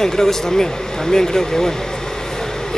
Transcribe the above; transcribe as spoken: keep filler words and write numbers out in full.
Creo que eso también, también creo que bueno.